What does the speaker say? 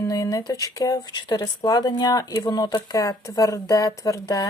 Ниточки в 4 складення, і воно таке тверде-тверде.